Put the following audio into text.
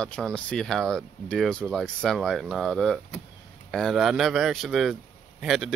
Trying to see how it deals with like sunlight and all that. And I never actually had to